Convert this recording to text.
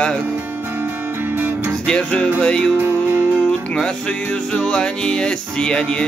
Сдерживают наши желания сияние.